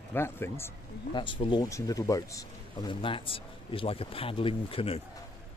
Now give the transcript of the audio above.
That thing's, that's for launching little boats. And then that is like a paddling canoe.